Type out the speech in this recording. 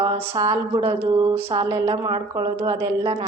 ಸಾಲು ಬಿಡೋದು, ಸಾಲೆಲ್ಲ ಮಾಡ್ಕೊಳ್ಳೋದು ಅದೆಲ್ಲ.